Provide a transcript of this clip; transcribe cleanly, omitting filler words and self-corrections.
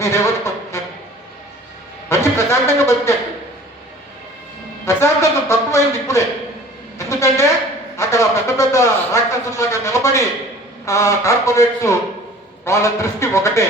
మీరెవరు మంచి ప్రశాంతంగా బతికారు. ప్రశాంతత తక్కువైంది ఇప్పుడే. ఎందుకంటే అక్కడ పెద్ద పెద్ద రాక్షసులాగా నిలబడి ఆ కార్పొరేట్స్ వాళ్ళ దృష్టి ఒకటే.